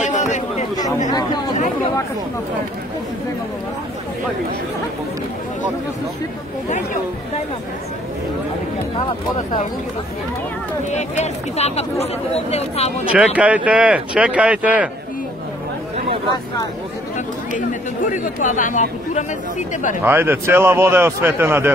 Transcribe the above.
Чекајте, чекајте. Ајде, цела вода е осветена денес.